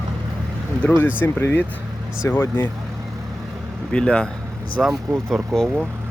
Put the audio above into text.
Друзі, всім привіт! Сьогодні біля замку Торково.